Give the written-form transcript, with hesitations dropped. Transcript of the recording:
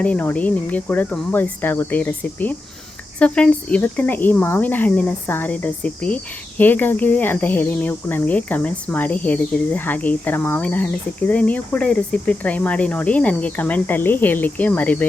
ನೋಡಿ, ನಿಮಗೆ ಕೂಡ ತುಂಬ ಇಷ್ಟ ಆಗುತ್ತೆ ಈ recipe. So friends, ಇವತ್ತಿನ ಈ ಮಾವಿನ ಹಣ್ಣಿನ ಸಾರಿನ ರೆಸಿಪಿ ಹೇಗಾಗಿದೆ ಅಂತ ಹೇಳಿ ನೀವು ನನಗೆ ಕಮೆಂಟ್ಸ್ ಮಾಡಿ ಹೇಳಿ ತಿಳಿಸಿ. ಹಾಗೆ ಈ ಥರ ಮಾವಿನ ಹಣ್ಣು ಸಿಕ್ಕಿದರೆ ನೀವು ಕೂಡ ಈ ರೆಸಿಪಿ ಟ್ರೈ ಮಾಡಿ ನೋಡಿ, ನನಗೆ ಕಮೆಂಟಲ್ಲಿ ಹೇಳಲಿಕ್ಕೆ ಮರಿಬೇಡಿ.